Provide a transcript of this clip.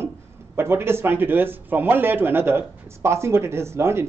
But what it is trying to do is from one layer to another, it's passing what it has learned in